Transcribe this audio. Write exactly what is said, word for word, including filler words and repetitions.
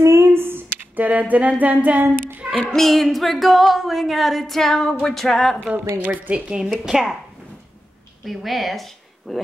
Means dun dun dun dun dun. It means we're going out of town, we're traveling, we're taking the cat. We wish. We